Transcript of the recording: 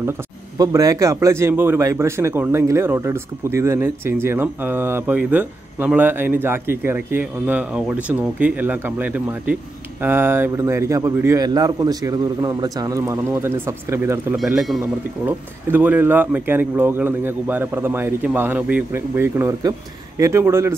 ഇപ്പോൾ break apply ചെയ്യുമ്പോൾ ഒരു വൈബ്രേഷനൊക്കെ ഉണ്ടെങ്കിൽ റോട്ടറി ഡിസ്ക് പുതിയത് തന്നെ ചേഞ്ച് ചെയ്യണം. അപ്പോൾ ഇത് നമ്മൾ അതിന് ജാക്കിയൊക്കെ ഇറക്കി ഒന്ന് ഓടിച്ച് നോക്കി എല്ലാം കംപ്ലൈൻറ്റ് മാറ്റി ഇവിടുന്നായിരിക്കും. അപ്പോൾ വീഡിയോ എല്ലാവർക്കും ഒന്ന് ഷെയർ ചെയ്ത് കൊടുക്കണം. നമ്മുടെ ചാനൽ മറന്നു തന്നെ സബ്സ്ക്രൈബ് ചെയ്തടുത്തുള്ള ബെല്ലൈക്കൺ അമർത്തിക്കോളൂ. ഇതുപോലെയുള്ള മെക്കാനിക് വ്ളോഗുകൾ നിങ്ങൾക്ക് ഉപകാരപ്രദമായിരിക്കും. വാഹനം ഉപയോഗിക്കുന്നവർക്ക് ഏറ്റവും കൂടുതൽ.